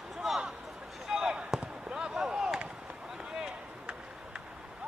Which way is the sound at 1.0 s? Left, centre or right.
Centre.